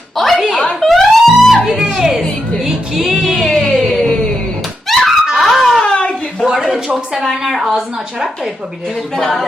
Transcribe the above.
Ay! Bir. İki. İki. Aa, Bu arada çok sevenler ağzını açarak da yapabilir. Evet, ben.